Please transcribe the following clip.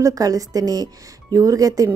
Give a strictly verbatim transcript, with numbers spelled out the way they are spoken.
ಕಳಿಸ್ತೀನಿ, ಇವ್ರಿಗೆ ತಿಂಡಿ.